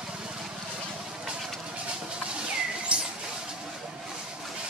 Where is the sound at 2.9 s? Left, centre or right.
Right.